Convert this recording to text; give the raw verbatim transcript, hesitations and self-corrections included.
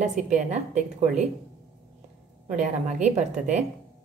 ಸಿಪ್ಪೆಯನ್ನು ತೆಗೆದುಕೊಳ್ಳಿ. ನೋಡಿ, ಆರಾಮಾಗಿ ಬರ್ತದೆ.